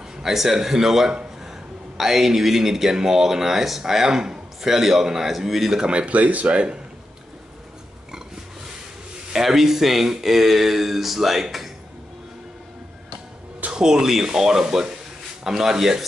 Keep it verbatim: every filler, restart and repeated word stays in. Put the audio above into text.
I said, you know what? I really need to get more organized. I am fairly organized. If you really look at my place, right? Everything is like totally in order, but I'm not yet.